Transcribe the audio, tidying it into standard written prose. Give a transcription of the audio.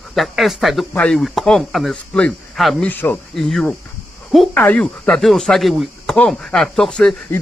that Esther Edokpayi will come and explain her mission in Europe? Who are you that Dion Osagie will come and talk say he